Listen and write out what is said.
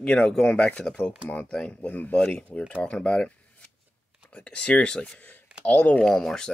You know, going back to the Pokemon thing with my buddy, we were talking about it. Like, seriously, all the Walmarts.